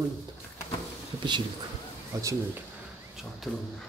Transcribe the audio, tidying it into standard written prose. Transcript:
햇빛이 이렇게 아침에 이렇게 쫙 들어옵니다.